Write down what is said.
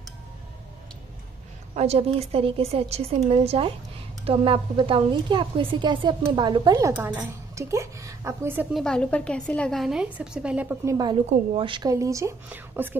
और जब ये इस तरीके से अच्छे से मिल जाए तो अब मैं आपको बताऊंगी कि आपको इसे कैसे अपने बालों पर लगाना है। ठीक है, आपको इसे अपने बालों पर कैसे लगाना है। सबसे पहले आप अपने बालों को वॉश कर लीजिए। उसके